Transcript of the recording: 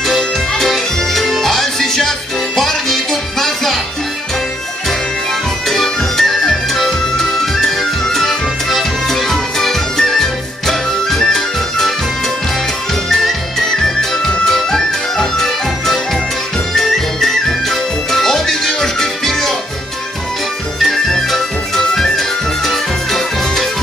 А сейчас парни идут назад. Обе девушки вперед!